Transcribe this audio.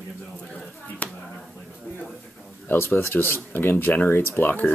Elspeth just, again, generates blockers.